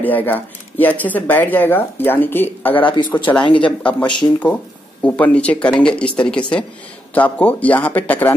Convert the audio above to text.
जाएगा, ये अच्छे से बैठ जाएगा। यानी कि अगर आप इसको चलाएंगे, जब आप मशीन को ऊपर नीचे करेंगे इस तरीके से, तो आपको यहाँ पे टकराने।